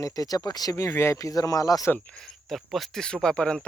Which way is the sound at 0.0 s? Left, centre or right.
Left.